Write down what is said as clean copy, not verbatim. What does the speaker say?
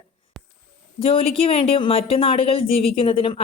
ജോലിക്ക് വേണ്ടിയും മറ്റു നാടുകളിൽ ജീവിക്കുന്നതിനും.